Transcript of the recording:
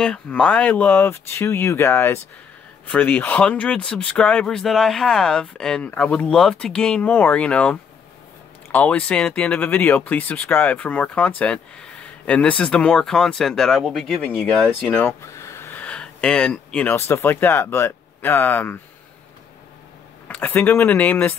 My love to you guys for the 100 subscribers that I have, and I would love to gain more, you know. Always saying at the end of a video, please subscribe for more content. And this is the more content that I will be giving you guys, you know. And, you know, stuff like that. But, I think I'm going to name this